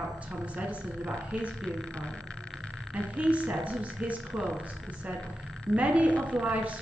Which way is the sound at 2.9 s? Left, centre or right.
Right.